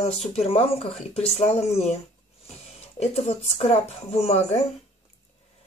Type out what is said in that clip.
Супермамках и прислала мне. Это вот скраб бумага.